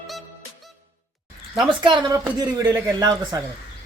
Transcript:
നമസ്കാരം, നമ്മുടെ പുതിയൊരു വീഡിയോയിലേക്ക് എല്ലാവർക്കും സ്വാഗതം.